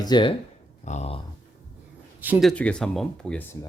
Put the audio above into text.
이제 침대 쪽에서 한번 보겠습니다.